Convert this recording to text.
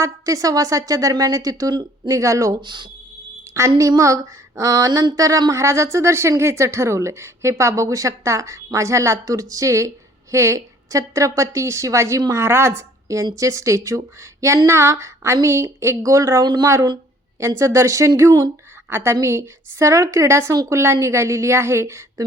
ते 7:15च्या दरम्यान तिथून निघालो आणि मग नंतर महाराजाचं दर्शन घ्यायचं ठरवलं. हे बघू शकता, माझ्या लातूरचे हे छत्रपती शिवाजी महाराज यांचे स्टॅच्यू. यांना आम्ही एक गोल राऊंड मारून यांचं दर्शन घेऊन आता मी सरळ क्रीडा संकुलला निघालेली आहे.